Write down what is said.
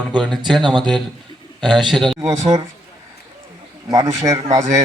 করে নিচ্ছেন আমাদের সেরা বছর মানুষের মাঝে।